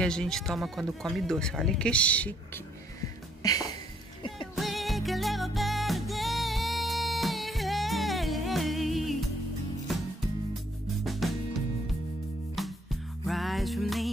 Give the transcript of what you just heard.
A gente toma quando come doce. Olha que chique.